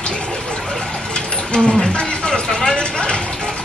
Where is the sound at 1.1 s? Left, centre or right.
Left.